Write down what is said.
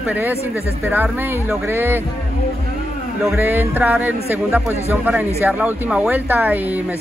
Superé sin desesperarme y logré entrar en segunda posición para iniciar la última vuelta y me